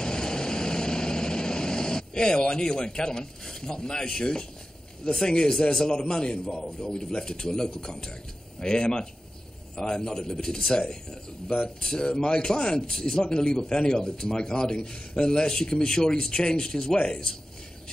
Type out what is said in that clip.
Yeah, well, I knew you weren't cattlemen. Not in those shoes. The thing is, there's a lot of money involved, or we'd have left it to a local contact. Oh, yeah, how much? I'm not at liberty to say, but my client is not going to leave a penny of it to Mike Harding unless she can be sure he's changed his ways.